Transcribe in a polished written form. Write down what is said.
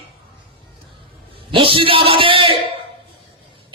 মুর্শিদাবাদে।